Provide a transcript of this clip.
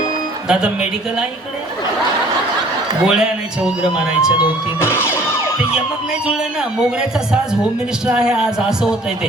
दादा, मेडिकल आहे इकडे? गोळ्या आणायच्या, उंदरं मारायच्या दोन तीन. ते यमक नाही जुळलं ना. मोगऱ्याचा साज होम मिनिस्टर आहे आज, असं होत आहे ते.